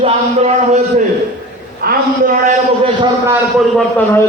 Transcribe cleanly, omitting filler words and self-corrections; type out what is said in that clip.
আন্দোলন হয়েছে, আন্দোলনের মুখে সরকার পরিবর্তন হয়েছে।